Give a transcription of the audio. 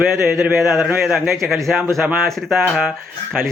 Veda Yajurveda అధర్వేద అంగైచ కలిశాంబు సమాశ్రితాః.